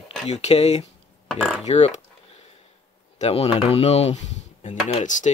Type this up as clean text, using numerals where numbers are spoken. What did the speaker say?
UK, we have Europe. That one I don't know. And the United States.